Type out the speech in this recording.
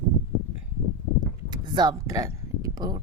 Завтра. І